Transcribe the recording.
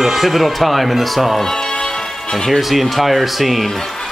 A pivotal time in the song. And here's the entire scene.